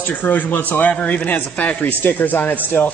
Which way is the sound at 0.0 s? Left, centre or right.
Left.